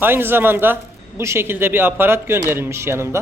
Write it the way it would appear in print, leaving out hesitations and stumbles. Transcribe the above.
Aynı zamanda bu şekilde bir aparat gönderilmiş yanında.